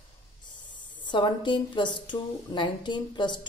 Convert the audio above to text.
17 plus 2, 19 plus 2.